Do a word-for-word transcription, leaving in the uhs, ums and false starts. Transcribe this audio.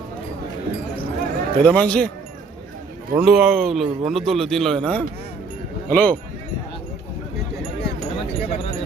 పెద్ద మనిషి, రెండు ఆవులు, రెండు దూళ్ళు దీనిలోనేనా? హలో.